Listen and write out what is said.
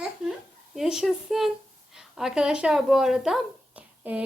Yaşasın. Arkadaşlar bu arada.